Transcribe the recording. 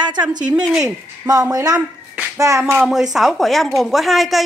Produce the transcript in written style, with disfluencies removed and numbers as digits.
390.000 M15 và M16 của em gồm có hai cây.